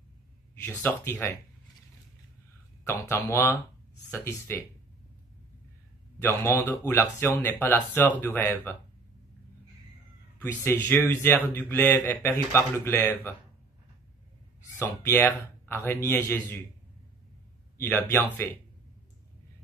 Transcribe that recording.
Je sortirai. Quant à moi, satisfait d'un monde où l'action n'est pas la sœur du rêve. Puis ces jeux usèrent du glaive et périt par le glaive. Saint Pierre a renié Jésus. Il a bien fait.